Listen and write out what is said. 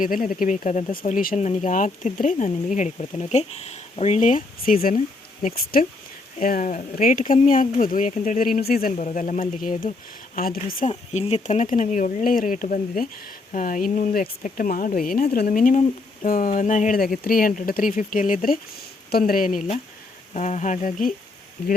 ಅದಕ್ಕೆ ಬೇಕಾದಂಥ ಸೊಲ್ಯೂಷನ್ ನನಗೆ ಆಗ್ತಿದ್ದರೆ ನಾನು ನಿಮಗೆ ಹೇಳಿಕೊಡ್ತೇನೆ. ಓಕೆ, ಒಳ್ಳೆಯ season. Next rate ಕಮ್ಮಿ ಆಗ್ಬೋದು, ಯಾಕಂತ ಹೇಳಿದರೆ ಇನ್ನು ಸೀಸನ್ ಬರೋದಲ್ಲ ಮಲ್ಲಿಗೆಯದು. ಆದರೂ ಸಹ ಇಲ್ಲಿ ತನಕ ನಮಗೆ ಒಳ್ಳೆಯ ರೇಟ್ ಬಂದಿದೆ. ಇನ್ನೊಂದು ಎಕ್ಸ್ಪೆಕ್ಟ್ ಮಾಡುವ, ಏನಾದರೂ ಒಂದು ಮಿನಿಮಮ್ ನಾನು ಹೇಳಿದಾಗೆ 300, 350ಯಲ್ಲಿದ್ದರೆ ತೊಂದರೆ ಏನಿಲ್ಲ. ಹಾಗಾಗಿ ಗಿಡ.